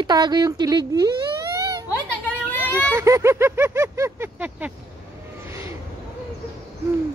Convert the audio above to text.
Tago yung kilig. Uy, tanggalin mo na yan!